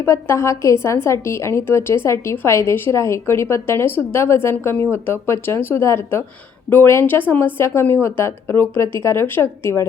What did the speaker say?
कढीपत्ता हा केसांसाठी आणि त्वचेसाठी फायदेशीर आहे. कढीपत्त्याने सुद्धा वजन कमी होतं, पचन सुधारतं, डोळ्यांच्या समस्या कमी होतात, रोगप्रतिकारक शक्ती वाढते.